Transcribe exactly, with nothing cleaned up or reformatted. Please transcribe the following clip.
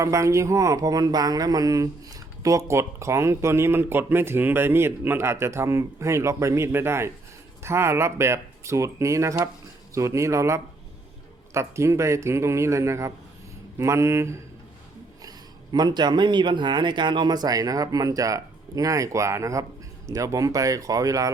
บางยี่ห้อพอมันบางแล้วมันตัวกดของตัวนี้มันกดไม่ถึงใบมีด มันอาจจะทำให้ล็อกใบมีดไม่ได้ ถ้ารับแบบสูตรนี้นะครับ สูตรนี้เรารับ ตัดทิ้งไปถึงตรงนี้เลยนะครับ มัน มันจะไม่มีปัญหาในการเอามาใส่นะครับ มันจะง่ายกว่านะครับ เดี๋ยวผมไปขอเวลา